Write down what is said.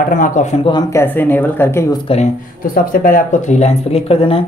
Watermark option को हम कैसे इनेबल करके यूज़ करें। तो सबसे पहले आपको 3 लाइन्स पर क्लिक कर देना है।